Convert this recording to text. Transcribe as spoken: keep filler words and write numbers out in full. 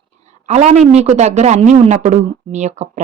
అలానే మీకు దగ్గర అన్నీ ఉన్నప్పుడు మీ యొక్క.